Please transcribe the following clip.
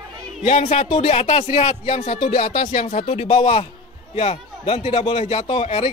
Yang satu di atas, lihat, yang satu di atas, yang satu di bawah. Ya, dan tidak boleh jatuh. Erik.